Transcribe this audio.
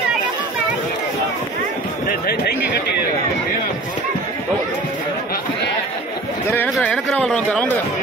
జర వెనక రావాలి రౌండ్.